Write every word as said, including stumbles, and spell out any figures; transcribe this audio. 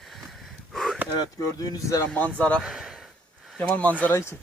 Evet, gördüğünüz üzere manzara. Kemal, manzarayı çek.